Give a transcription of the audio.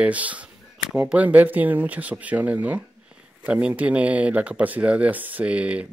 Pues, como pueden ver, tienen muchas opciones, ¿no? También tiene la capacidad de